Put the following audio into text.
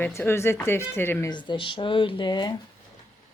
Evet, özet defterimiz de şöyle.